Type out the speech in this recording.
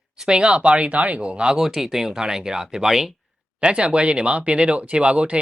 စပိန်ကပါရီသားတွေကို5ဂိုးထိသွင်းယူထားနိုင်ခဲ့တာဖြစ်ပါတယ်။လက်ကျန်ပွဲစဉ်တွေမှာပြင်သစ်တို့ချေပဂိုးထည့်